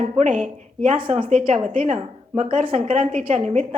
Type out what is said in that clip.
पुणे या संस्थेच्या वतीनं मकर संक्रांतीच्या निमित्तानं.